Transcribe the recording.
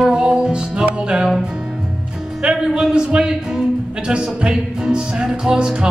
Were all snuggled down. Everyone was waiting, anticipating Santa Claus coming.